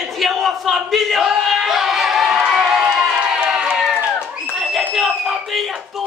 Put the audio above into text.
Gente é uma família! A gente é uma família,